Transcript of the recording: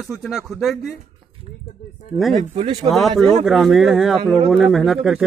सूचना खुद ही दी। नहीं, पुलिस को आप लोग ग्रामीण हैं, आप लोगों ने मेहनत करके।